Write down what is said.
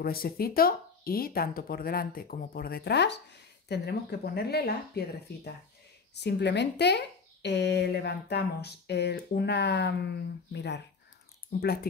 Gruesecito, y tanto por delante como por detrás tendremos que ponerle las piedrecitas. Simplemente levantamos mirar, un plástico.